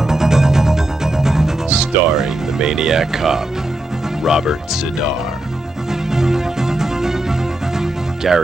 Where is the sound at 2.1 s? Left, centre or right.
Centre.